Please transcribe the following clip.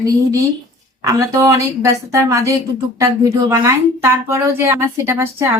গৃহিণী, আমরা তো অনেক ব্যস্ততার মাঝে একটু টুকটাক ভিডিও বানাই, তারপরেও যে আমার সেট আসছে।